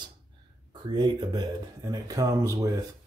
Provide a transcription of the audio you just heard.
Create a bed, and it comes with